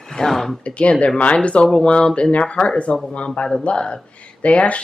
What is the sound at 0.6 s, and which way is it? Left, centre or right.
Speech, left.